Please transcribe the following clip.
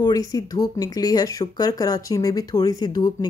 थोड़ी सी धूप निकली है, शुक्र कराची में भी थोड़ी सी धूप।